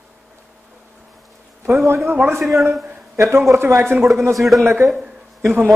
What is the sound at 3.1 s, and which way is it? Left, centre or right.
Speech, right.